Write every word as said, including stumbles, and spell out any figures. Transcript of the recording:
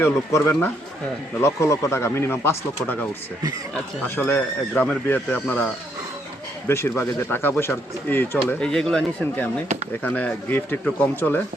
লোক করবেন না, লক্ষ লক্ষ টাকা, মিনিমাম পাঁচ লক্ষ টাকা উঠছে। আসলে গ্রামের বিয়েতে আপনারা বেশিরভাগ যে টাকা পয়সার ই চলে। এই যেগুলো নিছেন কেমনে? এখানে গিফট একটু কম চলে।